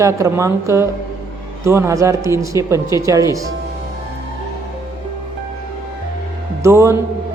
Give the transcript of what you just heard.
क्रमांक 2345. 2.